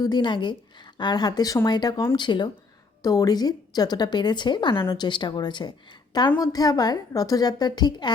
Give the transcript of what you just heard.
দুদিন আগে, আর হাতে সময়টা কম ছিল, তো অরিজিৎ যতটা পেরেছে বানানোর চেষ্টা করেছে। তার মধ্যে আবার রথযাত্রার ঠিক